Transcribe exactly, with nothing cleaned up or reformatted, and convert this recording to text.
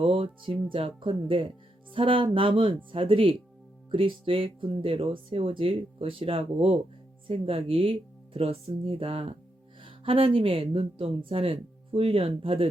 짐작컨대 살아남은 자들이 그리스도의 군대로 세워질 것이라고 생각이 들었습니다. 하나님의 눈동자는 훈련받은